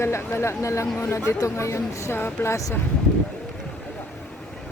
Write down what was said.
Gala-gala na lang muna dito ngayon sa plaza.